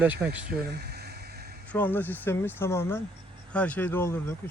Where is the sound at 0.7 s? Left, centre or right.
Right.